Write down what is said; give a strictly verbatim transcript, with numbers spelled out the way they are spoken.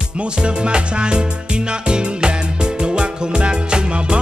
Most of my time in England. Now I come back to my.